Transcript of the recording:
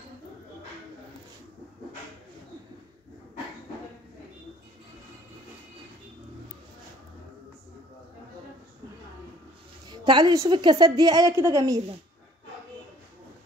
تعالي نشوف الكاسات دي إيه كده جميلة.